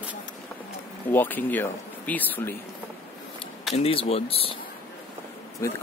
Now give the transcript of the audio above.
Walking here peacefully in these woods with.